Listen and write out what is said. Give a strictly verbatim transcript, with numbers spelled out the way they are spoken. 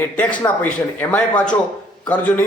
એ ટેક્સના પૈસાને એમાંય પાછો કર્જ નહીં.